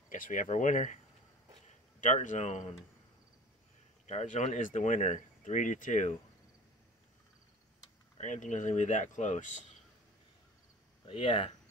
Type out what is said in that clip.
Guess we have our winner. Dart Zone. Dart Zone is the winner. 3-2. I didn't think it was gonna be that close. But yeah.